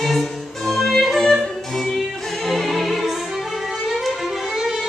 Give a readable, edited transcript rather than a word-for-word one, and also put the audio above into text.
My heavenly race.